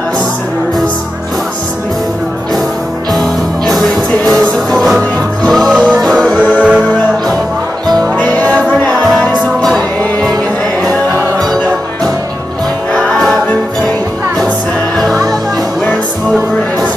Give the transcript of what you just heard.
Sinners sleeping. Every day's a four-leaf clover, and every night is a wedding hand. I've been painting the town, wearing smoke rings.